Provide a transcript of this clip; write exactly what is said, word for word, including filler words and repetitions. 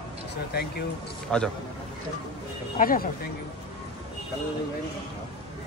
Sir thank you. आ जाओ। आजा sir. Thank you.